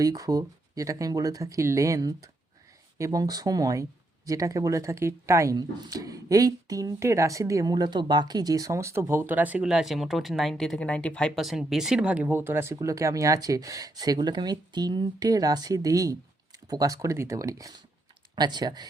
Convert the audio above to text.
দৈর্ঘ্য যেটাকে আমি বলে থাকি লেন্থ, এবং সময় যেটাকে বলে থাকি টাইম, এই তিনটে রাশি দিয়ে মূলত বাকি যে সমস্ত ভৌত রাশিগুলো আছে, মোটামুটি 90 থেকে 95% বেশিরভাগই ভৌত রাশিগুলোকে আমি আছে, সেগুলোকে আমি তিনটে রাশি দিয়েই প্রকাশ করে দিতে পারি। আচ্ছা।